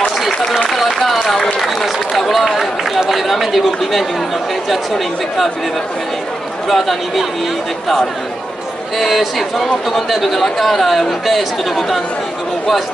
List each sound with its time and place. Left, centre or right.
1.2 s run: centre
3.0 s chatter: centre
4.6 s speech: centre
6.7 s speech: centre
8.9 s speech: centre